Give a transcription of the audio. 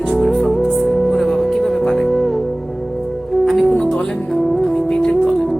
করে ফেলতেছে। ওরে বাবা, কিভাবে পারে? আমি কোনো দলের না, আমি পেটের দলের।